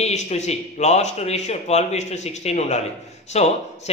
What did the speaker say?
Is to C last ratio 12:16 ఉండాలి. So.